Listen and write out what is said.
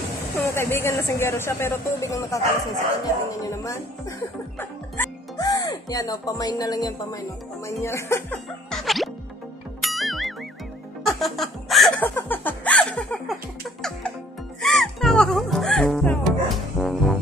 Mga kaibigan, lasinggero siya, pero tubig ang nakakalasing sa kanya. Tingnan nyo naman. Yan, o, pamain na lang yan, pamain, o. Pamain niya. Tawa ko. Tawa ko.